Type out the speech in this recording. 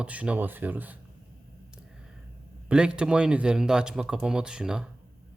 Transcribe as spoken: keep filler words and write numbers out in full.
Tuşuna basıyoruz. Black to Main üzerinde açma kapama tuşuna.